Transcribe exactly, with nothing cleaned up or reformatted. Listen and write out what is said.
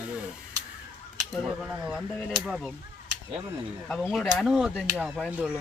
சரி, அப்போ நாங்கள் வந்த வேலையை பார்ப்போம். அப்போ உங்களுடைய அனுபவத்தை தெரிஞ்சு நாங்கள் பகிர்ந்து கொள்வோம்.